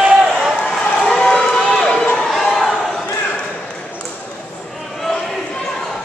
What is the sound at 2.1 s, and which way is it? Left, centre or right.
Crowd, centre.